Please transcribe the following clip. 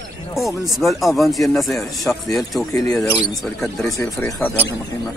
وبالنسبة للافانتي الناس الشاق ديال التوكيليه داوي، بالنسبة لك كدريسي الفريخات هانتوما كما.